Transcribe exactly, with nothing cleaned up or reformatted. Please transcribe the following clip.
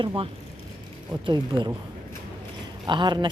Фірма, ото й беру. А гарна.